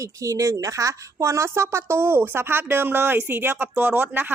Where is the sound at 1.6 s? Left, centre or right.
Right.